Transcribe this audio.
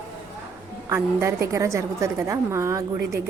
అందరి దగ్గర జరుగుతుంది కదా, మా గుడి దగ్గర.